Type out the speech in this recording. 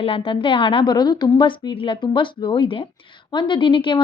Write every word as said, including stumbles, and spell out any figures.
ಇಲ್ಲ ಅಂತಂದರೆ ಹಣ ಬರೋದು ತುಂಬ ಸ್ಪೀಡ್ ಇಲ್ಲ, ತುಂಬ ಸ್ಲೋ ಇದೆ. ಒಂದು ದಿನಕ್ಕೆ.